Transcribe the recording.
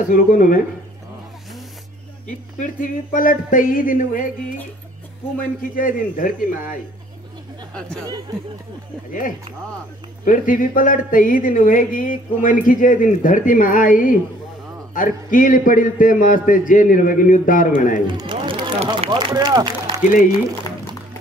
शुरू कनु मैं कि पृथ्वी पलट तई दिन होएगी कुमन की जय दिन धरती में आई। अच्छा। पृथ्वी पलट तई दिन होएगी कुमन की जय दिन धरती में आई और कील पड़िल ते मस्त जे निर्वगिन उद्धार बनाई। किले।